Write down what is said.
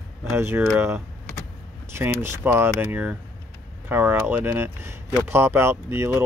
It has your change spot and your power outlet in it. You'll pop out the little